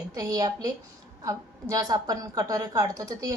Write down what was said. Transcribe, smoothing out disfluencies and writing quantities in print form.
तर हे आपले जसं आपण कटोरे काढतो तर ते.